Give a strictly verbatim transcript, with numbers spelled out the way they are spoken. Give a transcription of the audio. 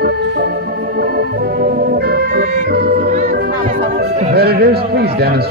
Competitors, please demonstrate.